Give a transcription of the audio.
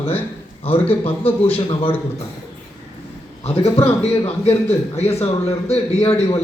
அவருக்கு பத்மபூஷன் அவார்டு கொடுத்தாங்க. அதுக்கப்புறம் அப்படியே அங்கேருந்து ISROலேருந்து DRDO.